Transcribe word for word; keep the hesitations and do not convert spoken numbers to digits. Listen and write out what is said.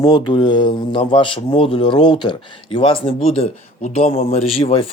Модуль, на ваш модуль роутер, і у вас не буде удома мережі Wi-Fi.